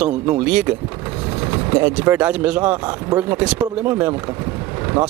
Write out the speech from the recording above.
Não liga. É, de verdade mesmo, a Burgman tem esse problema mesmo, cara. Nossa.